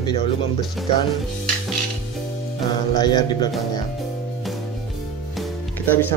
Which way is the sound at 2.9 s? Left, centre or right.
Centre.